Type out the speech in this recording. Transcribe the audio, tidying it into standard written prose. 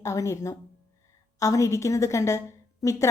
അവനിരുന്നു. അവനിരിക്കുന്നത് കണ്ട് മിത്ര.